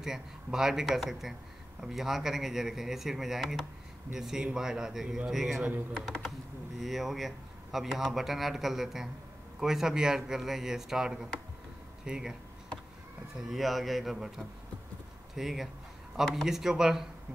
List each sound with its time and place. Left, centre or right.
0.0 s a man's voice: centre
5.9 s speech: centre
6.8 s a man's voice: centre
13.4 s a man's voice: centre